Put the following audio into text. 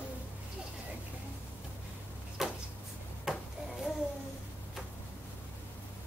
Okay.